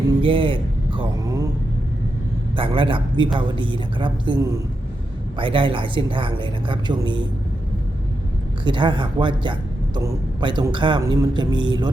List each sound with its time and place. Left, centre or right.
0.1 s a sound: right
2.6 s a man's voice: right
8.6 s a man's voice: centre